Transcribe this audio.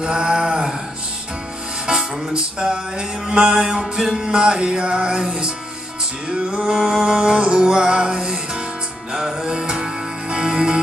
Last. From the time I open my eyes to the white night.